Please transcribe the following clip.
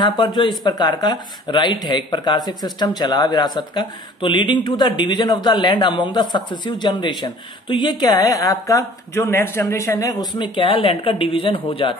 यहाँ पर जो इस प्रकार का राइट है, एक प्रकार से एक सिस्टम चला विरासत का, तो leading to the division of the land among the successive generation. तो ये क्या है, आपका जो नेक्स्ट जनरेशन है उसमें क्या है, लैंड का डिवीजन हो जाता।